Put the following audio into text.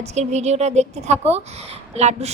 আজকের ভিডিওটা দেখতে থাকো। লাড্ডু।